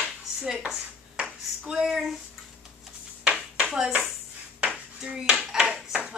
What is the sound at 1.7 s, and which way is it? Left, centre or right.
Speech, centre.